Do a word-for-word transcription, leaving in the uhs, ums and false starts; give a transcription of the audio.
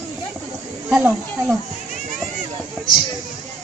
Hello, hello.